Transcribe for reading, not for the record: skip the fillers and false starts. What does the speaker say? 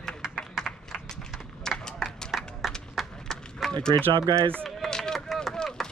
Great job, guys.